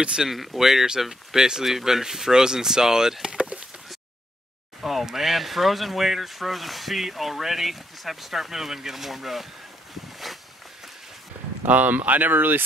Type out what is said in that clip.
Boots and waders have basically been frozen solid. Oh man, frozen waders, frozen feet already. Just have to start moving, get them warmed up. I never really